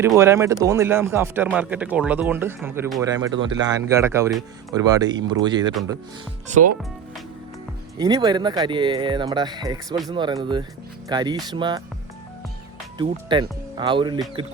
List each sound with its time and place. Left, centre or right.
0.0 s speech: centre
7.9 s speech: centre
13.0 s speech: centre